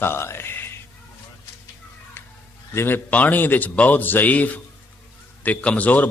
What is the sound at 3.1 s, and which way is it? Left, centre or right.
A man's voice, left.